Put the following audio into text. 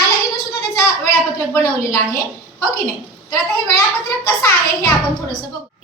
बालाजीनं सुद्धा त्याचा वेळापत्रक बनवलेलं आहे, हो की नाही? तर आता हे वेळापत्रक कसं आहे हे आपण थोडंसं बघू.